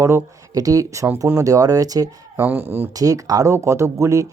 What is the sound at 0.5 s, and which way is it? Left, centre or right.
Speech, right.